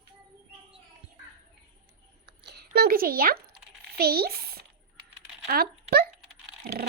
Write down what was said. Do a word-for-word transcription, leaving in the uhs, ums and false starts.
നമുക്ക് ചെയ്യാം. Face up.